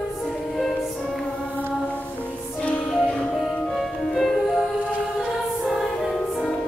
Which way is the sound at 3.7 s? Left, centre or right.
Centre.